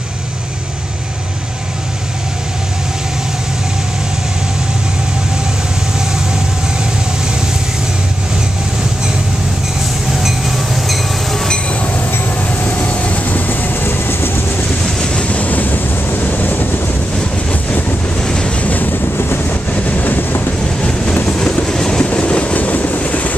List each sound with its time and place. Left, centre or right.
12.8 s vehicle: left
13.2 s train: left
14.8 s train: centre
15.2 s vehicle: left
17.5 s vehicle: left
18.2 s waves: left
18.6 s waves: left
19.1 s vehicle: left
19.7 s train: left
20.8 s train: left
21.6 s train: centre; by 22.6 s left
22.6 s train: left